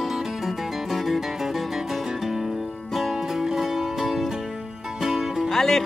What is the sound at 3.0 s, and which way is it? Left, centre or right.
Music, centre.